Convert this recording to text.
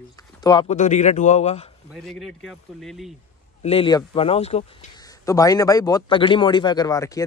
तो आपको तो रिग्रेट हुआ होगा। भाई रिग्रेट क्या, अब तो ले ली। ले लिया, बनाओ उसको। तो भाई ने भाई बहुत तगड़ी मॉडिफाई करवा रखी है।